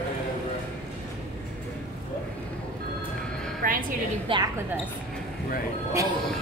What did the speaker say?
Brian's here to do back with us. Right.